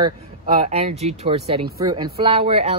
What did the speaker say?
Energy towards setting fruit and flower. And